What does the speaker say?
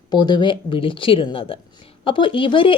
പൊതുവെ വിളിച്ചിരുന്നത്. അപ്പോൾ ഇവർ